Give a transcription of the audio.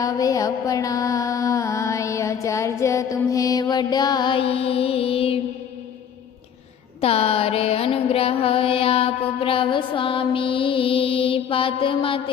अपना, अचरज तुम्हें वडाई। धार अनुग्रह आप प्रभ स्वामी, पत मत।